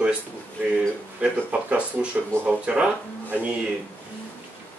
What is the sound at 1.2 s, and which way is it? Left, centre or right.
Speech, centre.